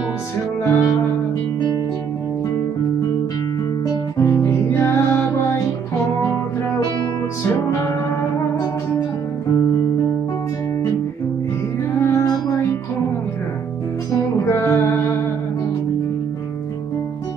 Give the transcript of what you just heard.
O seu lar. E a água encontra o seu lar. E a água encontra um lugar.